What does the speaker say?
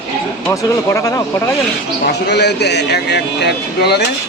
500 dollar ক টাকা দাও, ক টাকা জানো? 500 ডলার হয়তো 1 ডলারে।